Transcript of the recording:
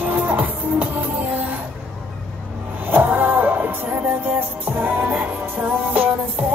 새벽에서 처음 보는.